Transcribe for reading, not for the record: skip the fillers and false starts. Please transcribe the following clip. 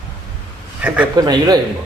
เพิ่นไปอยู่เลยบ่